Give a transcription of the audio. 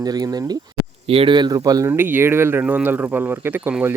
జరిగిందండి. 7,000 రూపాయల నుండి 7,200 రూపాయల వరకు అయితే కొనుగోలు.